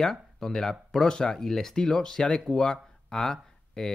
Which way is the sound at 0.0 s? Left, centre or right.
Centre.